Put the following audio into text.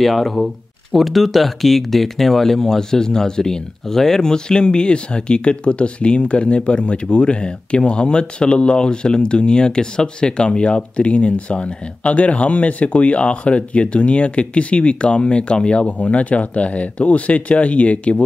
तैयार हो। उर्दू तहकीक देखने वाले मुअज़्ज़ज़ नाज़रीन, गैर मुस्लिम भी इस हकीकत को तस्लीम करने पर मजबूर हैं कि मोहम्मद सल्लल्लाहु अलैहि वसल्लम दुनिया के सबसे कामयाब तरीन इंसान हैं। अगर हम में से कोई आखिरत या दुनिया के किसी भी काम में कामयाब होना चाहता है तो उसे चाहिए कि वो।